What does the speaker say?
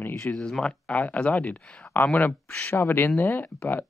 Many issues as I did. I'm going to shove it in there, but